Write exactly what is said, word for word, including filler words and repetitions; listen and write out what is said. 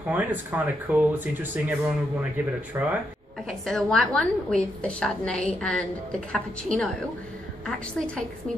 Point. It's kind of cool. It's interesting. Everyone would want to give it a try. Okay, so the white one with the Chardonnay and the cappuccino actually takes me